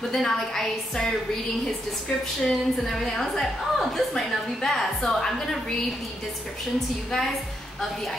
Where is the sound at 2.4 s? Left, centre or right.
Centre.